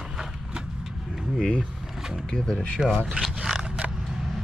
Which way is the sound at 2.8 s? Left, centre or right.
Centre.